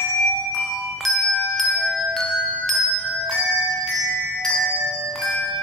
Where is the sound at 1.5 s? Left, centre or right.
Centre.